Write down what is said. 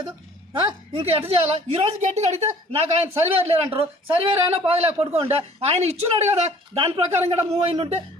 ఇంకా ఎట్ట చేయాలా? ఈ రోజు గట్టిగా అడిగితే నాకు ఆయన సర్వేర్ లేరంటారు. సర్వేర్ అయినా బాగలేక పడుకోండి, ఆయన ఇచ్చున్నాడు కదా, దాని ప్రకారం కూడా మూవ్ అయిన ఉంటే.